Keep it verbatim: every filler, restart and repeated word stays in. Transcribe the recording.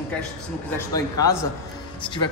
Não quer, se não quiser estudar em casa, se tiver